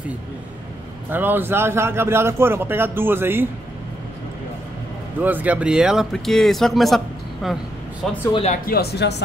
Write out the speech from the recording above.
Nós vamos usar já a Gabriela da Corão, pra pegar duas aí. Duas Gabriela, porque você vai começar... Só de você olhar aqui, ó, você já sabe.